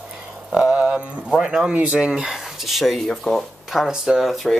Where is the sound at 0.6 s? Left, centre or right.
Centre.